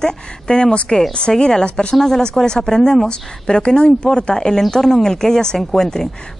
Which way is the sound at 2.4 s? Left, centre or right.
Left.